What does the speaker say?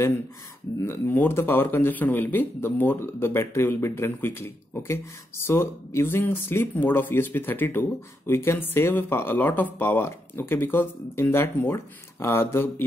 Then more the power consumption will be, the more the battery will be drained quickly. Okay, so using sleep mode of ESP32 we can save a lot of power. Okay, because in that mode the